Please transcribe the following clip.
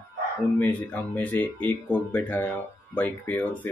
उनमें से हम में से एक को बैठाया बाइक पे और फिर।